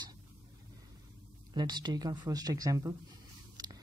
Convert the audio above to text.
Let's take our first example.